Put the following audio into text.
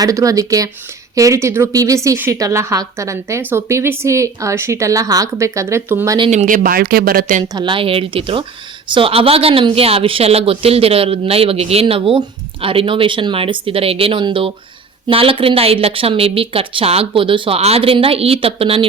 ಮಾಡಿದ್ರು. ಅದಕ್ಕೆ ಹೇಳ್ತಿದ್ರು PVC ಶೀಟೆಲ್ಲ ಹಾಕ್ತಾರಂತೆ. ಸೊ PVC ಶೀಟೆಲ್ಲ ಹಾಕಬೇಕಾದ್ರೆ ತುಂಬಾ ನಿಮಗೆ ಬಾಳಿಕೆ ಬರುತ್ತೆ ಅಂತೆಲ್ಲ ಹೇಳ್ತಿದ್ರು. ಸೊ ಅವಾಗ ನಮಗೆ ಆ ವಿಷಯ ಎಲ್ಲ ಗೊತ್ತಿಲ್ಲದಿರೋದ್ರಿಂದ ಇವಾಗ ಏನು ನಾವು ಆ ರಿನೋವೇಷನ್ ಮಾಡಿಸ್ತಿದ್ದಾರೆ, ಎಗೇನ್ ಒಂದು 4ರಿಂದ 5 ಲಕ್ಷ ಮೇ ಬಿ ಖರ್ಚಾಗ್ಬೋದು. ಸೊ ಆದ್ರಿಂದ ಈ ತಪ್ಪನ್ನ ನೀವು.